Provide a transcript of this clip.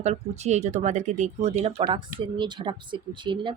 কুচিয়ে এই যে তোমাদেরকে দেখিয়েও দিলাম, পটাক্সে নিয়ে ঝটাপসে কুচিয়ে নিলাম।